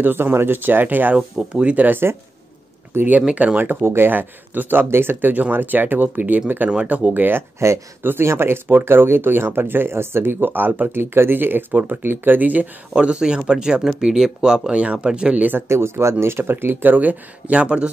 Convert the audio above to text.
दोस्तों हमारा जो चैट है यार वो पूरी तरह से PDF में कन्वर्ट हो गया है। दोस्तों आप देख सकते हो जो हमारा चैट है वो PDF में कन्वर्ट हो गया है। दोस्तों यहाँ पर एक्सपोर्ट करोगे तो यहाँ पर जो है सभी को ऑल पर क्लिक कर दीजिए, एक्सपोर्ट पर क्लिक कर दीजिए और दोस्तों यहाँ पर जो है अपना PDF को आप यहाँ पर जो है ले सकते हो। उसके बाद नेक्स्ट पर क्लिक करोगे, यहाँ पर दोस्तों।